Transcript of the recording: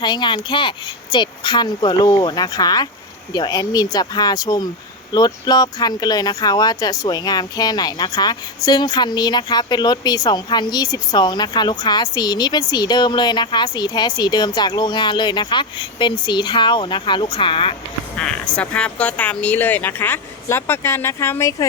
ช้งานแค่ 7,000 กว่าโลนะคะ เดี๋ยวแอดมินจะพาชมรถรอบคันกันเลยนะคะ ว่าจะสวยงามแค่ไหนนะคะ ซึ่งคันนี้นะคะเป็นรถปี 2022 นะคะ ลูกค้าสีนี้เป็นสีเดิมเลยนะคะ สีแท้สีเดิมจากโรงงานเลยนะคะ เป็นสีเทานะคะ ลูกค้า สภาพก็ตามนี้เลยนะคะ รับประกันนะคะไม่เคย